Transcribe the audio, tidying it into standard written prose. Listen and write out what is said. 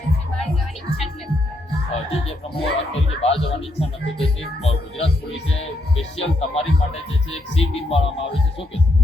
બહાર જવાની ઈચ્છા જ નથી. જી, જે પ્રમાણે વાત કરી કે બહાર જવાની ઈચ્છા નથી થતી, ગુજરાત પોલીસે સ્પેશિયલ તમારી માટે જે છે એક સી ટીમ બનાવવામાં આવી છે, શું કહેશો?